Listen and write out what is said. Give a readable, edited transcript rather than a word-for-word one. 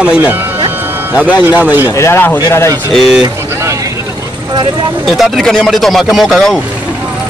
Maina. Namba ya nyina Maina. Ĩrĩa arahũthĩra thaa ici. Ĩĩ. Ĩtandirikania marĩtwa make mokaga ũ?